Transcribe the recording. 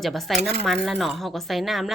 จะบ่ใส่น้ำมันละเนาะ เฮาก็ใส่น้ำ